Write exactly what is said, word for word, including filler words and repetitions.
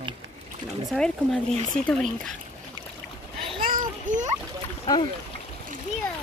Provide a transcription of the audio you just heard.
Vamos a ver cómo Adriancito brinca. Ah.